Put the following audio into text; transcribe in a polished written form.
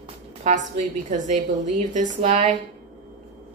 Possibly because they believe this lie.